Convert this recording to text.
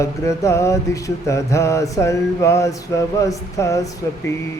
జాగ్రదాదిషు తథా సర్వాస్వస్థాస్వపి.